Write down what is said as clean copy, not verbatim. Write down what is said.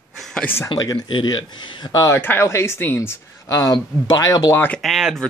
I sound like an idiot. Kyle Hastings, buy a block.